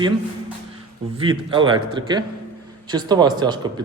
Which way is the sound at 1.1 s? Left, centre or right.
Centre.